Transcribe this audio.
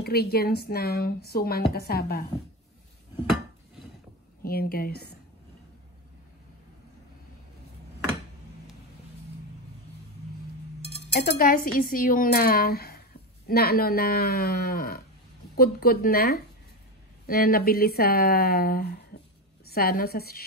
Ingredients ng suman kasaba. Ayan guys. Ito guys is yung na kudkod na nabili sa.